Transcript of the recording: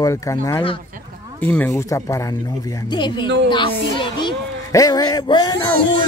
El canal y me gusta para novia. De verdad, sí le dijo. Buena, Julio.